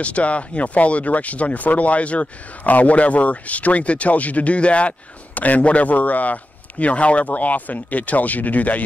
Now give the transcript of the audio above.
Just follow the directions on your fertilizer, whatever strength it tells you to do that, and whatever, however often it tells you to do that.